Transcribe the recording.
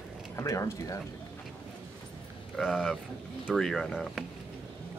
How many arms do you have? 3 right now.